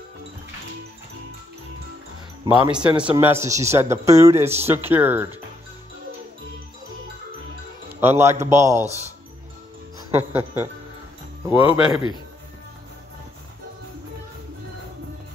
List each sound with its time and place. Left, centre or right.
2.4 s speech: centre
8.0 s speech: centre
8.8 s speech: right
9.9 s speech: centre